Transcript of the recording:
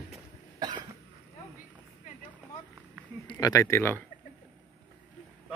Olha a Taitê lá, ó.